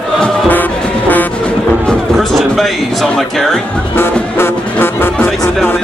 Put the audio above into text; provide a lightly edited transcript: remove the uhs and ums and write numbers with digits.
Christian Mays on the carry. Takes it down.